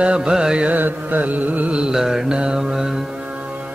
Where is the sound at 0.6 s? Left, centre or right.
Right.